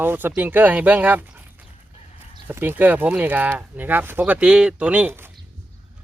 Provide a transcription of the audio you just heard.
เอาสปริงเกอร์ให้เบิ้งครับ สปริงเกอร์ผมนี่ก็นี่ครับ ปกติตัวนี้